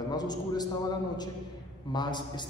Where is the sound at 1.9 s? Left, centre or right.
Centre.